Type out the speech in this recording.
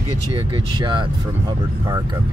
Get you a good shot from Hubbard Park up